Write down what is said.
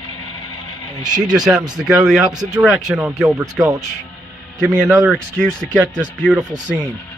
And she just happens to go the opposite direction on Gilbert's Gulch. Give me another excuse to get this beautiful scene.